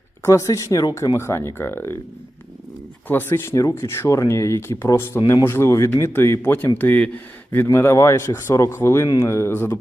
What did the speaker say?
Класичні руки механіка. Класичні руки чорні, які просто неможливо відмити, і потім ти відмиваєш їх 40 хвилин за